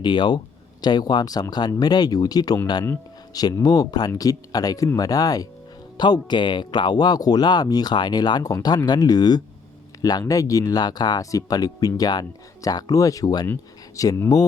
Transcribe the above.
เดี๋ยว ใจความสำคัญไม่ได้อยู่ที่ตรงนั้น เฉินโม่พลันคิดอะไรขึ้นมาได้ เถ้าแก่กล่าวว่าโคล่ามีขายในร้านของท่านงั้นหรือ หลังได้ยินราคา10ผลึกวิญญาณจากลั่วฉวน เฉินโม่